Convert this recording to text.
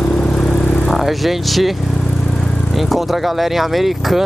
A gente encontra a galera em Americana.